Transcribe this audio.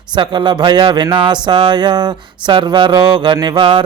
సకల భయ వినాశాయ సర్వరోగ నివార.